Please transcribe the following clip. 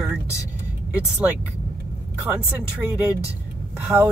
It's like concentrated powder.